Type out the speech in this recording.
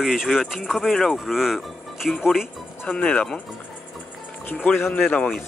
여기 저희가 팅커벨이라고 부르는 긴꼬리 산내나방? 긴꼬리 산내나방이.